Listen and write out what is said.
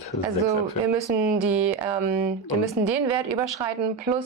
Also wir müssen den Wert überschreiten plus